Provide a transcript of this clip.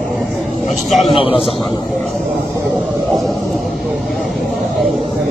ايش تعلمنا بلا زحمة عليكم؟